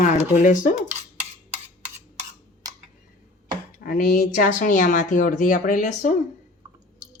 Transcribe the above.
અડધો લેશું અને ચાસણી આમાંથી અડધી આપણે લેશું.